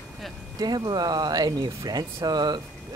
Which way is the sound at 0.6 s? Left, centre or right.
Right.